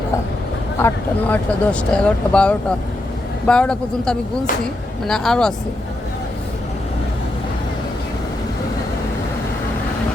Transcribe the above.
8টা, 9টা, 10টা, 11টা, 12টা, 12টা পর্যন্ত আমি গুনছি, মানে আরও আছে।